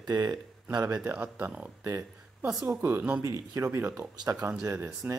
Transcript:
並べてあったので、すごくのんびり広々とした感じでですね。